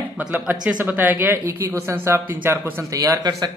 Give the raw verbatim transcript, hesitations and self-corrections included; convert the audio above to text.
मतलब अच्छे से बताया गया है। एक ही क्वेश्चन से आप तीन चार क्वेश्चन तैयार कर सकते।